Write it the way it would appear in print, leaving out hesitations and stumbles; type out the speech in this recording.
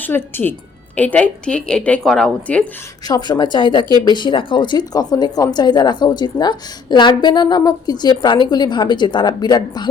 আসলে ঠিক, এটাই ঠিক, এটাই করা উচিত। সবসময় চাহিদাকে বেশি রাখা উচিত, কখনোই কম চাহিদা রাখা উচিত না। লাগবে না নামক যে প্রাণীগুলি ভাবে যে তারা বিরাট ভালো।